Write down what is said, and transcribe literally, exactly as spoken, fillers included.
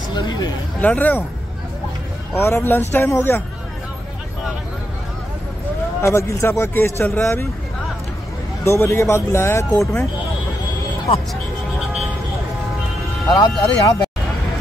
लड़ रहे हो? और अब लंच टाइम हो गया। अब वकील साहब का केस चल रहा है, अभी दो बजे के बाद बुलाया है कोर्ट में। आराम, अरे यहाँ।